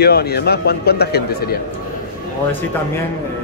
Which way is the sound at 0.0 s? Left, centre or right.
Left.